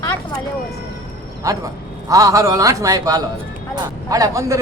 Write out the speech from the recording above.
8માં લેવો છે. 8માં? હા, હારું, હાલો, 8માં આપ્યા. હાલો હાલો. હાલો. 15.5.